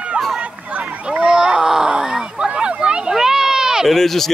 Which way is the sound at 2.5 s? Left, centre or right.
Right.